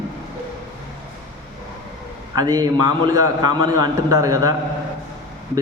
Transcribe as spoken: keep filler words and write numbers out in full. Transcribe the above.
అది మామూలుగా కామన్గా అంటుంటారు కదా.